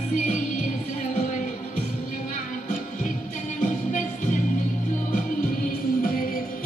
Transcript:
لو قعدت في حتة أنا مش بستنى.